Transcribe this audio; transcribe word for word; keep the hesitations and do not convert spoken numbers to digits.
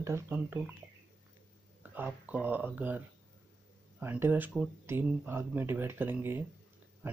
Control आपका अगर antivirus को तीन भाग में डिवाइड करेंगे।